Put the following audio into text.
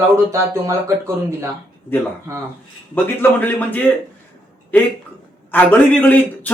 होता, तो मला कट करून दिला. दिला. हा. बघितलं मंडळी, म्हणजे एक आगळी वेगळी.